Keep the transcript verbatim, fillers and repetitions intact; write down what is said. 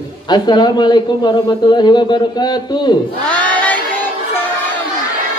Assalamualaikum warahmatullahi wabarakatuh. Waalaikumsalam.